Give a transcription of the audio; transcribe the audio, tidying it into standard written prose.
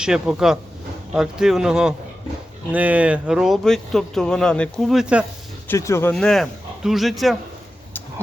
Ще поки активного не робить, тобто вона не кублиться, чи цього не тужиться.